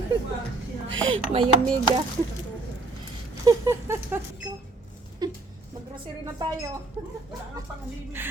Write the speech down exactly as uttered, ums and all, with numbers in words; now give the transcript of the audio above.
Mayumiga. Maggrocery na tayo. Wala nga pang.